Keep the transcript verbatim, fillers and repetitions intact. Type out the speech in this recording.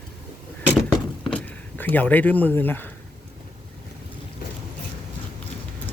เขย่าได้ด้วยมือนะ